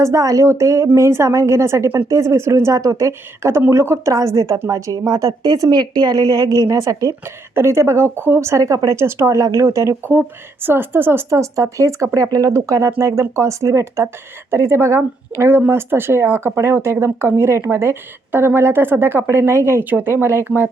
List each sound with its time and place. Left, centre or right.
0.0 s a woman's voice: right
7.5 s speech: right
10.1 s speech: right
11.3 s speech: right